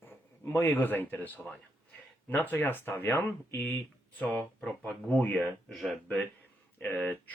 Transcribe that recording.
mojego zainteresowania. Na co ja stawiam i co propaguję, żeby